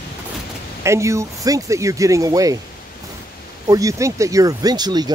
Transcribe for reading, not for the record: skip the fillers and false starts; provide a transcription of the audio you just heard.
And you think that you're getting away, or you think that you're eventually going